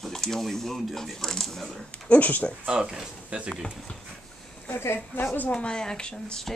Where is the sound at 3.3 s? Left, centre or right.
Right.